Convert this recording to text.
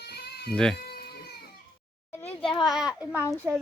দে। দেখো মাংস।